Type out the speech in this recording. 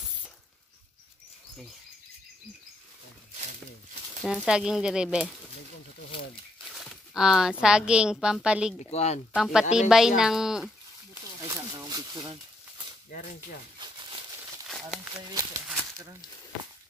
Okay. Ng saging direbe. Ah, saging pampalig Ikuan. Pampatibay ng Ay sa akong picturean. Yarin siya. Arang sa picturean.